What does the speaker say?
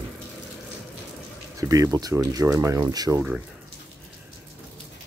To be able to enjoy my own children.